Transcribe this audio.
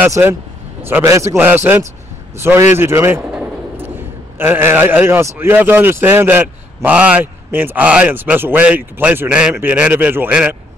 Lesson. It's our basic lessons. It's so easy, Jimmy. And you have to understand that my means I in a special way. You can place your name and be an individual in it.